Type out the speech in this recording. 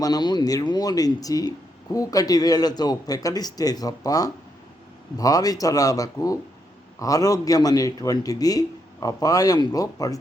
మనము నిర్మూలించి కూకటి వేళ్లతో పెకలిస్తే తప్ప భావితరాలకు ఆరోగ్యం అనేటువంటిది అపాయంలో.